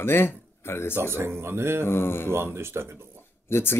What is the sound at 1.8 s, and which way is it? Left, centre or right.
Speech, left.